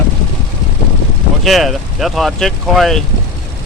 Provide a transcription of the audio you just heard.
โอเค เดี๋ยวถอดเช็คคอย